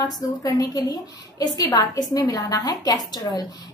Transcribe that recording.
Marks दूर करने के लिए। इसके बाद इसमें मिलाना है कैस्टर ऑयल।